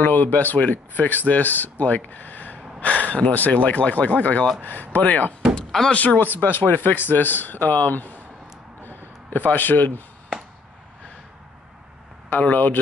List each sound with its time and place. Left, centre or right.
0.0 s speech: left
2.8 s a sound: left
3.3 s speech: left
8.8 s a sound: left
9.4 s speech: left
12.3 s speech: left